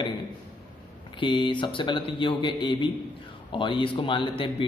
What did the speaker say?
करेंगे कि सबसे पहले तो ये हो गया AB और ये इसको मान लेते हैं।